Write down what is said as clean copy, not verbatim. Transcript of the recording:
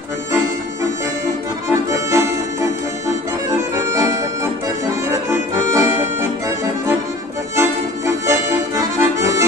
(no speech)